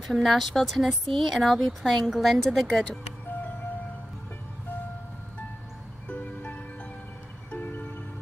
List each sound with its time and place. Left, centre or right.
0.0 s speech: centre
6.0 s music: centre